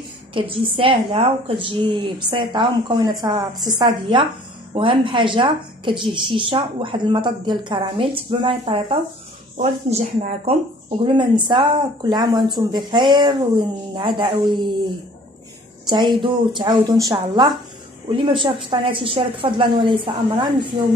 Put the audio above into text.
كتجي ساهله وكتجي بسيطة ومكوناتها اقتصادية، واهم حاجة كتجي هشيشه وواحد المطاط ديال الكراميل. تبعوا معايا الطريقة وغادي تنجح معكم. وقبل ما ننسى، كل عام وأنتم بخير ونعاد وتعيدوا وتعاودوا ان شاء الله. واللي ما شاركش في قناتي يشارك فضلا وليس امرا. في يوم.